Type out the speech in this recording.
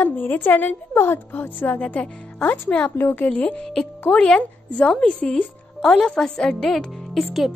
मेरे चैनल में बहुत बहुत स्वागत है। आज मैं आप लोगों के लिए एक Korean zombie series All of Us Are Dead इसके।